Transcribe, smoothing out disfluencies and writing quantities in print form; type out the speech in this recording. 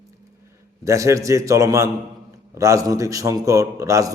দেশের যে চলমান রাজনৈতিক সংকট,